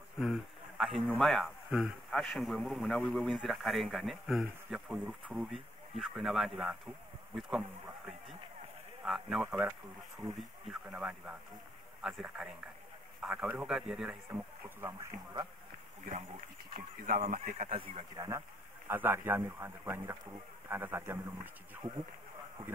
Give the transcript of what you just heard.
Aho inyuma yabo hashinguwe murumuna wiwe w'inzirakarengane, yapfuye urupfu rubi, yishwe n'abandi bantu, witwa Mwungura Fredi. Nawe akaba yarapfuye urupfu rubi, yishwe n'abandi bantu, azira akarengane. Aha akaba ariho Gadi yari yarahisemo kuko tuzamushingura, kugira ngo iki kintu kizaba amateka atazibagirana, azaryame iruhande rwa nyirakuru kandi azaryame no muri iki gihugu. Kugira.